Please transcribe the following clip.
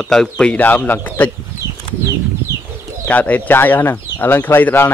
ទៅពីរដើមឡើងខ្ទេចកើតអេតចាយអស់ហ្នឹងឥឡូវខ្លីទៅដល់។